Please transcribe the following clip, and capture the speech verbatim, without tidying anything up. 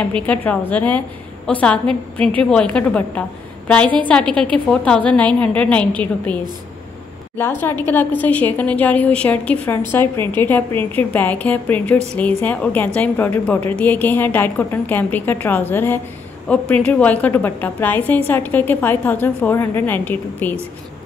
Cambric का trouser है और साथ में प्रिंटेड वॉयल का दुपट्टा। प्राइस है इस आर्टिकल के four thousand nine hundred ninety rupees। Last article आपके साथ शेयर करने जा रही हूँ। शर्ट की front side printed है, प्रिंटेड बैक है, प्रिंटेड स्लीव्स हैं और गेंजा एम्ब्रॉयडर्ड बॉर्डर दिए गए हैं। Died cotton cambric का ट्राउज़र है और प्रिंटेड वॉयल का दुपट्टा। प्राइस है इस आर्टिकल के five thousand four hundred ninety rupees।